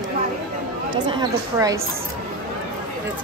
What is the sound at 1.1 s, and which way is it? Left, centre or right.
Speech, centre.